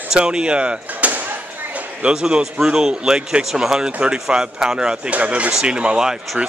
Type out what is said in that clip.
Tony, those were the most brutal leg kicks from a 135-pounder I think I've ever seen in my life, truthfully.